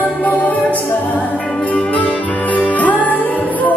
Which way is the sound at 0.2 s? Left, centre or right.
Left.